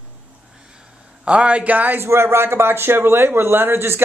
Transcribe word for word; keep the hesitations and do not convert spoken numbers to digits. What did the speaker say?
All right, guys, we're at Rockenbach Chevrolet where Leonard just got.